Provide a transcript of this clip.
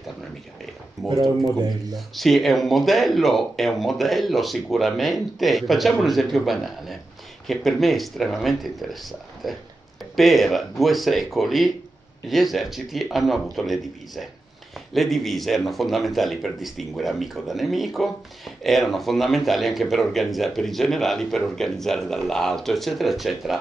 Non è mica vero. Però è un modello. Sì, è un modello sicuramente. Facciamo un esempio banale, che per me è estremamente interessante. Per 2 secoli gli eserciti hanno avuto le divise. Le divise erano fondamentali per distinguere amico da nemico, erano fondamentali anche per organizzare, per i generali, per organizzare dall'alto, eccetera, eccetera.